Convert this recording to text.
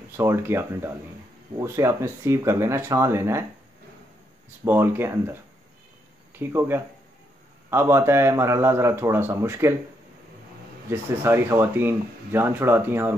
Salt की आपने डालनी है। वो उसे आपने सीव कर लेना, छान लेना है इस बॉल के अंदर। ठीक हो गया। अब आता है मरहला ज़रा थोड़ा सा मुश्किल, जिससे सारी ख़वातीन जान छुड़ाती हैं और।